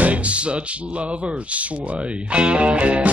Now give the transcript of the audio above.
Make such lovers sway.